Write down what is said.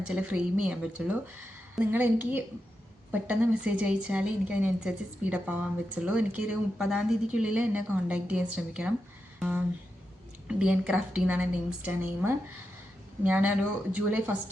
ചില ഫ്രെയിം ചെയ്യാൻ പറ്റുള്ളൂ. നിങ്ങളെനിക്ക് പെട്ടെന്ന് മെസ്സേജ് അയച്ചാൽ എനിക്കതിനനുസരിച്ച് സ്പീഡപ്പ് ആവാൻ പറ്റുള്ളൂ. എനിക്കൊരു 30-ാം തീയതിക്കുള്ളിൽ എന്നെ കോൺടാക്റ്റ് ചെയ്യാൻ ശ്രമിക്കണം. DN crafty എന്നാണ് എന്റെ ഇൻസ്റ്റാ നെയിം. ഞാനൊരു ജൂലൈ 1.